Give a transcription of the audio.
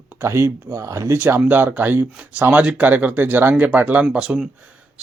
काही हल्लीचे आमदार, काही सामाजिक कार्यकर्ते, जरांगे पाटलांपासून.